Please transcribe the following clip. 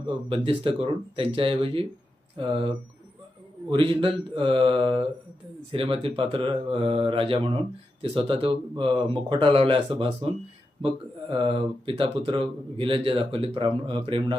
बंदिस्त करून त्यांच्याऐवजी ओरिजिनल सिनेमातील पात्र राजा म्हणून ते स्वतः तो मुखवटा लावला असं भासून मग पितापुत्र व्हिलन जे दाखवले प्रेमनाथ.